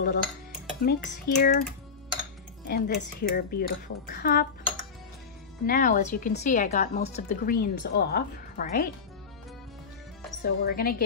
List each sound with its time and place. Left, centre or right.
0.0 s cutlery: left
2.6 s a woman's voice: left
10.4 s a woman's voice: left